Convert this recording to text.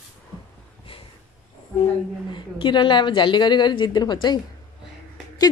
किरणले अब झ्याली गरी गरी जित्दिनु खोज्छ है। के।